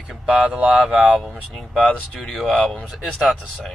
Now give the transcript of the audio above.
You can buy the live albums, you can buy the studio albums. It's not the same.